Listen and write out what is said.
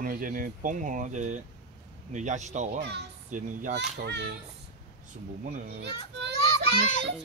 Nws ces nws poob hauv no ces nws ya tsis tau, ces nws ya tsis tau ces xus npum muab nws.